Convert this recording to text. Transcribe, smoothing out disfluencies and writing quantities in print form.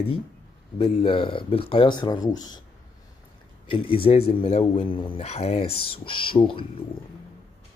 دي بالقياصرة الروس، الإزاز الملون والنحاس والشغل.